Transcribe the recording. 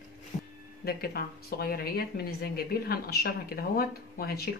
ده قطعه صغيرة اهيت من الزنجبيل، هنقشرها كده اهوت وهنشيل.